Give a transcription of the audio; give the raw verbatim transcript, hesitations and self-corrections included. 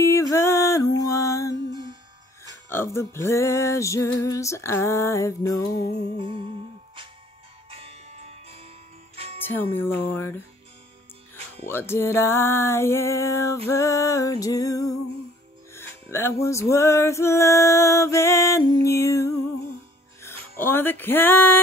Even one of the pleasures I've known. Tell me, Lord, what did I ever do that was worth loving you, or the kind?